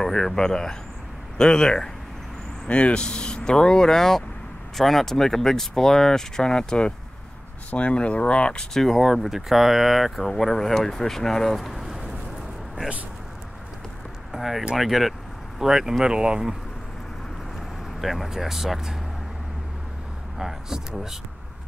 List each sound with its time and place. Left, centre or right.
0.0 s speech: centre
7.7 s speech: left
8.9 s speech: centre
14.3 s speech: centre
18.0 s speech: centre
20.3 s speech: centre